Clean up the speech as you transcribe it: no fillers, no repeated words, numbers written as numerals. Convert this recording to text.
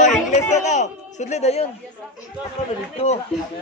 English na to. Sudli dayon. Ako dito.